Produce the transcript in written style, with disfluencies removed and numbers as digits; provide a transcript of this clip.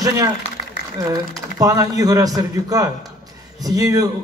Пана Ігоря Сердюка цією.